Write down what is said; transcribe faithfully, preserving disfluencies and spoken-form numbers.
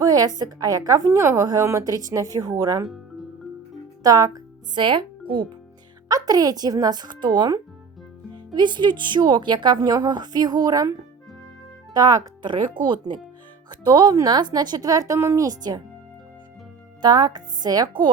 Песик. А яка в нього геометрична фігура? Так, це куб. А третій в нас хто? Віслючок, яка в нього фігура? Так, трикутник. Хто в нас на четвертому місці? Так, це